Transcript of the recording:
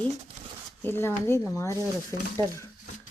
இதில் வந்து இந்த மாதிரி ஒரு ஃபில்டர்.